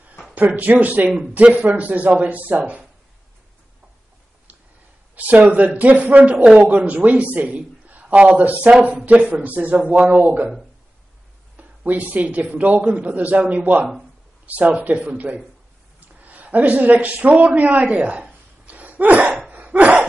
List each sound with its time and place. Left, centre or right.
0.6 s a man's voice: right
5.1 s a man's voice: right
11.5 s a sound: right
12.5 s a man's voice: right
18.7 s a sound: right
19.5 s cough: right